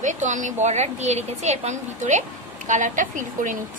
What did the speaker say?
তো আমি বর্ডার দিয়ে রেখেছি, এরপর আমি ভিতরে কালারটা ফিল করে নিচ্ছি।